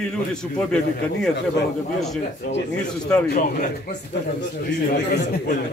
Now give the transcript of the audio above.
Ljudi su pobjegli kad nije trebalo da bježe, nisu stali.